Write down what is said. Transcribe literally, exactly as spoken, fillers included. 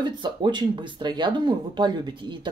Готовится очень быстро. Я думаю, вы полюбите. И